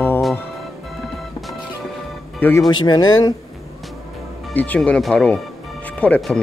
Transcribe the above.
여기 보시면은 이 친구는 바로 슈퍼랩터입니다.